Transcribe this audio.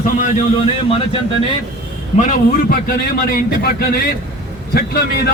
సమాజంలోనే, మన చెంతనే, మన ఊరు పక్కనే, మన ఇంటి పక్కనే చెట్ల మీద.